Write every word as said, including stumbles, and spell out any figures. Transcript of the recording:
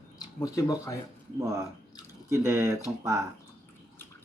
บ่กินบ่ไข่ บ่กินแต่ของป่า